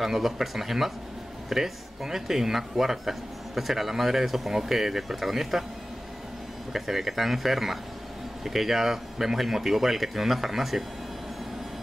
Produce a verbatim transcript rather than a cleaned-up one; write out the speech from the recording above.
Dos personajes más. Tres con este y una cuarta. Esta será la madre de, supongo que del protagonista. Porque se ve que está enferma. Así que ya vemos el motivo por el que tiene una farmacia.